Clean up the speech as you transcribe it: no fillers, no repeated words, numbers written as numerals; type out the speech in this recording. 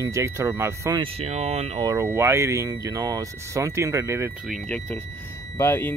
Injector malfunction or wiring, you know, something related to the injectors. But in